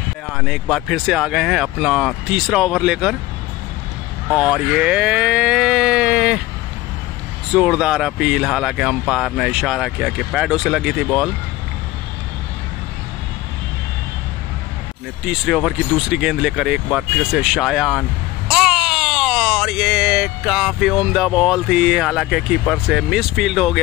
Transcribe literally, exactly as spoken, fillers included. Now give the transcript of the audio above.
शायान एक बार फिर से आ गए हैं अपना तीसरा ओवर लेकर और ये जोरदार अपील, हालांकि अंपायर ने इशारा किया कि पैडों से लगी थी बॉल। ने तीसरे ओवर की दूसरी गेंद लेकर एक बार फिर से शायान, और ये काफ़ी उम्दा बॉल थी, हालांकि कीपर से मिस फील्ड हो गया।